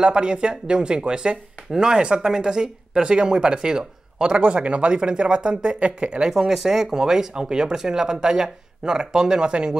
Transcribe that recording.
La apariencia de un 5S. No es exactamente así, pero sí que es muy parecido. Otra cosa que nos va a diferenciar bastante es que el iPhone SE, como veis, aunque yo presione la pantalla, no responde, no hace ningún